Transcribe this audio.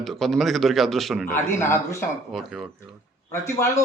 కొంతమందికి దొరికే అదృష్టం అండి. అది నా అదృష్టం. Okay okay okay. ప్రతి వాళ్ళు.